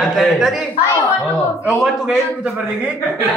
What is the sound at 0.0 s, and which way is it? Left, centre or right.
Speech, centre.